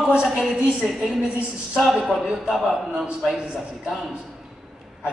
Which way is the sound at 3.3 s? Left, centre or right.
Centre.